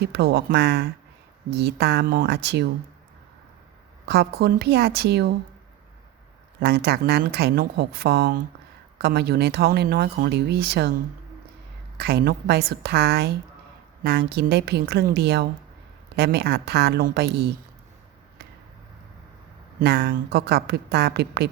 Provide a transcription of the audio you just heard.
ที่โผล่ออกมา หยีตามองอาชิว ขอบคุณพี่อาชิว หลังจากนั้นไข่นกหกฟอง ก็มาอยู่ในท้องน้อยๆของหลิวอี้เชิง ไข่นกใบสุดท้าย นางกินได้เพียงครึ่งเดียว และไม่อาจทานลงไปอีก นางก็กลับพริบตาปริบๆ